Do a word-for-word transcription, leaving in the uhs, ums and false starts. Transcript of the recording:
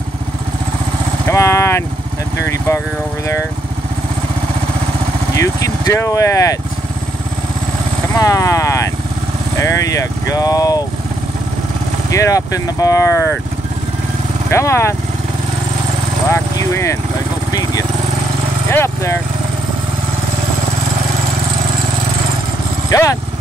Come on, that dirty bugger over there. You can do it. Come on. There you go. Get up in the barn. Come on. Lock you in. I go feed you. Get up there. Come on.